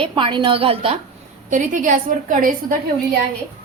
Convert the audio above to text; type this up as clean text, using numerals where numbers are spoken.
पाणी न घालता. तर इथे गॅसवर कढई सुद्धा ठेवलेली आहे.